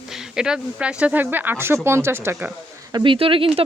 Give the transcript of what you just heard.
এটা প্রাইসটা থাকবে 850 টাকা। আর ভিতরে কিন্তু।